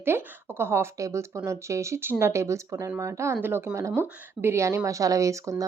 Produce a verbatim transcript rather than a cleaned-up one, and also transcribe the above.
అయితే ఒక half table spoon వచ్చేసి చిన్న టేబుల్ స్పూన్ అనమాట. అందులోకి మనము బిర్యానీ మసాలా వేసుకుందాం.